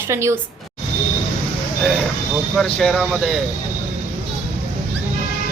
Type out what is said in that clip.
News. Bhokar शहरामध्ये.